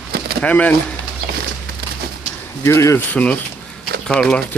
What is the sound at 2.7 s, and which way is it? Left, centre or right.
Speech, left.